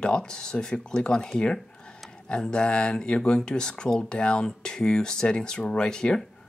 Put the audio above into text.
dots. So if you click on here, and then you're going to scroll down to settings right here.